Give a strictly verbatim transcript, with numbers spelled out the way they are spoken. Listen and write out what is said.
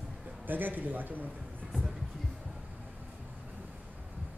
Pega aquele lá que eu mantenho. Sabe que.